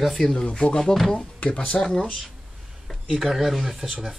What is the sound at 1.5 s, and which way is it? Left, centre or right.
Speech, centre.